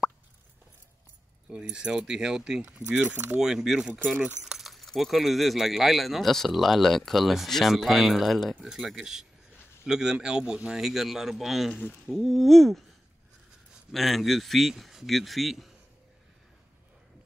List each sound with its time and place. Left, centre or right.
1.5 s speech: centre
3.1 s speech: right
3.3 s speech: centre
13.9 s speech: centre